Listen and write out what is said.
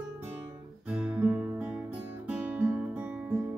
(no speech)